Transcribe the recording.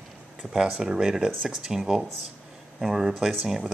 Capacitor rated at 16 volts, and we're replacing it with